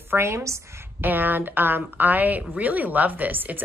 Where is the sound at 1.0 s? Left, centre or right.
Right.